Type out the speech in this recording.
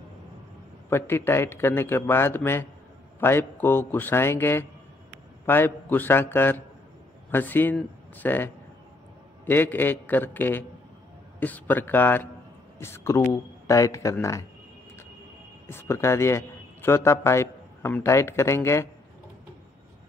पट्टी टाइट करने के बाद में पाइप को घुसाएंगे। पाइप घुसाकर मशीन से एक एक करके इस प्रकार स्क्रू टाइट करना है। इस प्रकार ये चौथा पाइप हम टाइट करेंगे।